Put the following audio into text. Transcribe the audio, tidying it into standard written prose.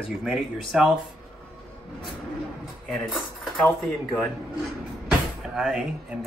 You've made it yourself, and it's healthy and good. And I am